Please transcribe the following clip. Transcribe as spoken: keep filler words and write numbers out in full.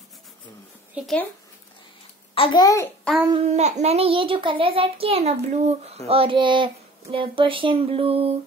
ठीक है। अगर हम मैं, मैंने ये जो कलर्स ऐड किए हैं ना, ब्लू और पर्शियन ब्लू।